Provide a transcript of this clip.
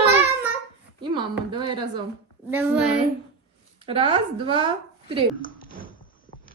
Мама. І мама, давай разом. Давай. Раз, два, три.